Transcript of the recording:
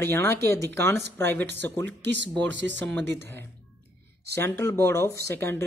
हरियाणा के अधिकांश private school किस बोर्ड से संबंधित है? Central board of secondary.